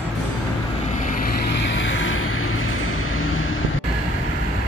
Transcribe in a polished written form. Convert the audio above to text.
(no speech)